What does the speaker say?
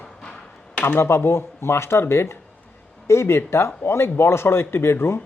আমরা পাবো master bed. এই বেডটা অনেক বড় সড়ো একটি বেডরুম।